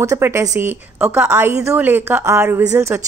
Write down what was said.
మూత పెట్టేసి ఒక 5 లేక 6 విజిల్స్.